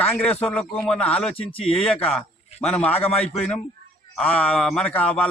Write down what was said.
కాంగ్రెస్ వాళ్ళకు మొన్న ఆలోచించి వేయక మనం ఆగమైపోయినాం. మనకు వాళ్ళ.